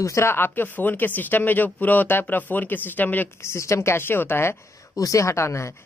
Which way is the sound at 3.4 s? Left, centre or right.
Left.